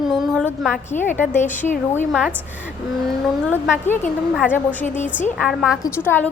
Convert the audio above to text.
নুন হলুদ মাখিয়ে, এটা দেশি রুই মাছ, নুন হলুদ মাখিয়ে কিন্তু আমি ভাজা বসিয়ে দিয়েছি। আর মা কিছুটা আলু।